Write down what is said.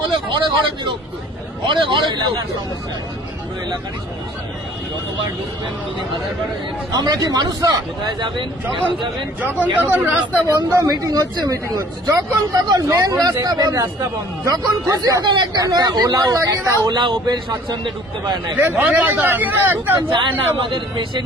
বলে ঘরে ঘরে বিরক্ত, ঘরে ঘরে বিরক্ত। সমস্যা, পুরো এলাকারই সমস্যা। যতবার ঢুকবেন, যদি হাজারবার। আমরা কি মানুষরা? কোথায় যাবেন, কেন যাবেন? যখন তখন রাস্তা বন্ধ, মিটিং হচ্ছে, মিটিং হচ্ছে, যখন তখন মেন রাস্তা যখন দেখবেন বন্ধ। রাস্তা বন্ধ। যখন খুশি ওখানে একটা একটা ওলা লাগিয়ে দাও। ওলা উবের স্বচ্ছন্দে ঢুকতে পারে না। ভয় পায় তারা। লাগিয়ে দাও, একটা ঢুকতে চায় না আমাদের পেশেন্ট।